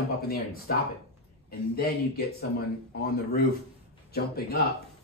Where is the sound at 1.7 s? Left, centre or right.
Left.